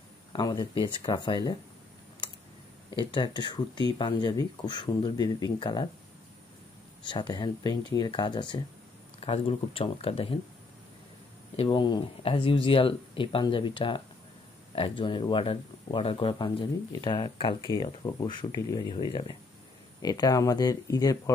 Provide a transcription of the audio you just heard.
আমাদের পেজ ক্রাফাইলে। এটা একটা সুতি পাঞ্জাবি, খুব সুন্দর baby pink colour, সাথে হ্যান্ড পেইন্টিংয়ের কাজ আছে। কাজগুলো খুব চমৎকার দেখেন। এবং অ্যাজ ইউজুয়াল এই পাঞ্জাবিটা একজনের অর্ডার করা পাঞ্জাবি, এটা কালকে অথবা পরশু ডেলিভারি হয়ে যাবে। এটা আমাদের ঈদের পর।